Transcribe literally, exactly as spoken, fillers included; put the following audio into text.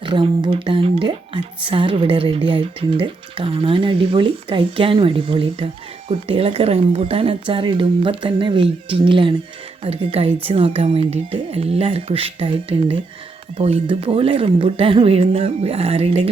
റംബൂട്ടാന്റെ അച്ചാർ ഇവിടെ റെഡി ആയിട്ടുണ്ട്. കാണാൻ അടിപൊളി, കഴിക്കാനും അടിപൊളി കേട്ടോ. കുട്ടികളൊക്കെ റംബൂട്ടാൻ അച്ചാർ ഇടുമ്പോൾ തന്നെ വെയിറ്റിങ്ങിലാണ് അവർക്ക് കഴിച്ച് നോക്കാൻ വേണ്ടിയിട്ട്. എല്ലാവർക്കും ഇഷ്ടമായിട്ടുണ്ട്. അപ്പോൾ ഇതുപോലെ റംബൂട്ടാൻ വീഴുന്ന ആരുടെങ്കിലും.